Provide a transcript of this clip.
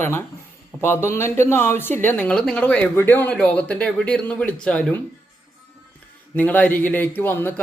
അപ്പോൾ അതൊന്നും എന്റെ ഒന്നും ആവശ്യമില്ല. നിങ്ങൾ നിങ്ങളുടെ എവിടെയാണോ ലോകത്തിന്റെ എവിടെ ഇരുന്ന് വിളിച്ചാലും നിങ്ങളുടെ അരികിലേക്ക് വന്ന്.